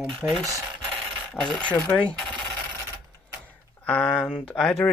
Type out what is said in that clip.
One piece, as it should be. And I had a